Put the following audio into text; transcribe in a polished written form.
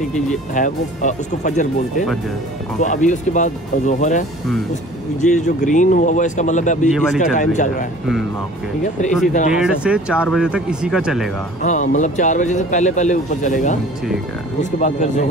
कि ये है वो उसको फजर बोलते हैं। फजर, तो अभी उसके बाद ज़ोहर है। ये जो ग्रीन हुआ हुआ है इसका मतलब है अभी इसका टाइम चल रहा है। ओके। ठीक है, फिर इसी तरह 1:30 से 4 बजे तक इसी का चलेगा। हाँ, मतलब 4 बजे से पहले पहले ऊपर चलेगा। ठीक है। उसके बाद फिर ज़ोहर।